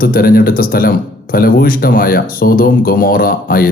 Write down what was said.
തിരഞ്ഞെടുത്ത സ്ഥലം ഫലഭൂയിഷ്ടമായ Sodom Gomorrah ആയിരുന്നു.